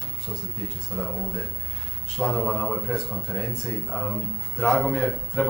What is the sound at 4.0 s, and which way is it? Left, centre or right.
Speech, centre.